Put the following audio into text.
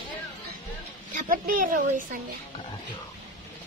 Dapat piro wisan ya? Aduh.